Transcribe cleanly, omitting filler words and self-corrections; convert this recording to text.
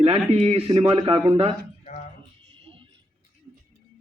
ఇలాంటి సినిమాలు కాకుండా.